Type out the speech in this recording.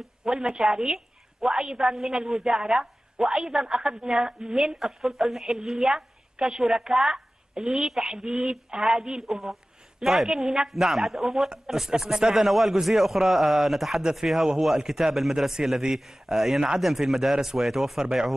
والمشاريع، وأيضا من الوزارة، وأيضا أخذنا من السلطة المحلية كشركاء لتحديد هذه الأمور. لكن هناك بعض الأمور. أستاذة نوال، جزئية أخرى نتحدث فيها وهو الكتاب المدرسي الذي ينعدم في المدارس ويتوفر بيعه.